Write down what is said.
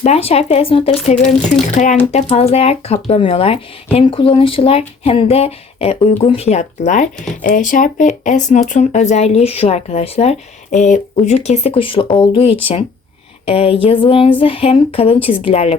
Ben Sharpie S-Note'ları seviyorum çünkü kalemlikte fazla yer kaplamıyorlar. Hem kullanışlılar hem de uygun fiyatlılar. Sharpie S-Note'un özelliği şu arkadaşlar. Ucu kesik uçlu olduğu için yazılarınızı hem kalın çizgilerle